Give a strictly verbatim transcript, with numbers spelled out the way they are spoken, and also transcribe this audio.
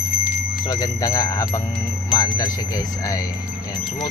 Mas maganda nga habang maandar siya guys ay yan, tumu-